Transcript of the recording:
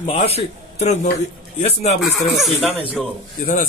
Maši, trenutno, jesi najbolji strelac? 11 golova. 11.